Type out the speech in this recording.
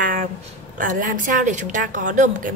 Làm sao để chúng ta có được một cái.